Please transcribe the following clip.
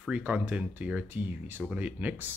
free content to your TV. So we're going to hit next.